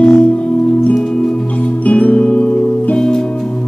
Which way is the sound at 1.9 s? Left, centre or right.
Left.